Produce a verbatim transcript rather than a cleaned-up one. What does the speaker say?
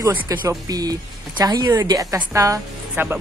Terus ke Shopee Cahaya di Atas Star. Sahabat.